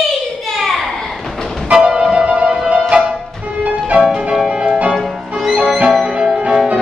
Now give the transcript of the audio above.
Килдем.